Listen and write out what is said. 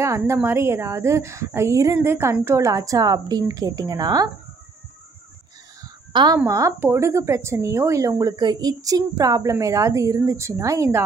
அந்த மாதிரி ஏதாவது இருந்து கண்ட்ரோல் ஆச்சா அப்படின்னு கேட்டிங்கன்னா, ஆமாம், பொடுகு பிரச்சனையோ இல்லை உங்களுக்கு இச்சிங் ப்ராப்ளம் ஏதாவது இருந்துச்சுன்னா இந்த